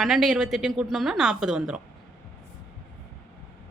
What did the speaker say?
12 28ஐயும் கூட்டினோம்னா 40 வந்துடும்.